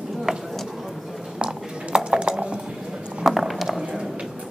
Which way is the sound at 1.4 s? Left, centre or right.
Right.